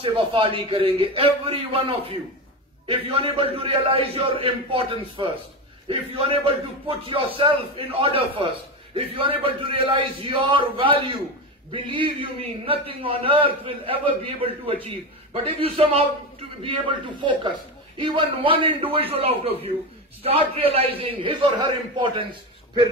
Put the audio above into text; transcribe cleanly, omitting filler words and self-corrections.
से वफा नहीं करेंगे। Every one of you, if you unable to realize your importance first, if you unable to put yourself in order first, if you unable to realize your value, believe you me, nothing on earth will ever be able to achieve. But if you somehow to be able to focus, even one individual out of you, start realizing his or her importance, फिर।